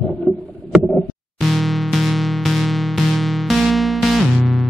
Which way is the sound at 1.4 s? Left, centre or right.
Centre.